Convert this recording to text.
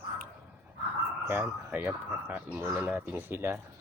Yan, ayan, pakain muna natin sila.